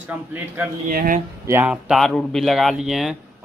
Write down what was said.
Complete कर लिए हैं, यहाँ तार उर भी लगा लिए हैं।